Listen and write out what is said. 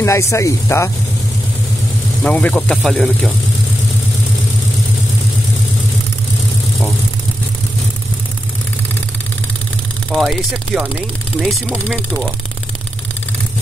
Isso aí, tá? Mas vamos ver qual que tá falhando aqui, ó. Ó. Ó, esse aqui, ó, nem se movimentou, ó.